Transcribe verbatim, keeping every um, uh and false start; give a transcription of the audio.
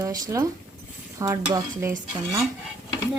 దోశలో hot బాక్స్లో వేసుకుందాం.